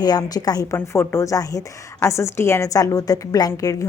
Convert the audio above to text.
हे आमचे काही पण फोटोज आहेत. असंच टियानं चालू होतं की ब्लँकेट घेऊन.